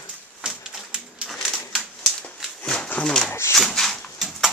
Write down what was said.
Yeah, come on that shit.